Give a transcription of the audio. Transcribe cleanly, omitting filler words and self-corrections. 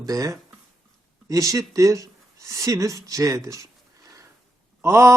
B eşittir sinüs C'dir. A.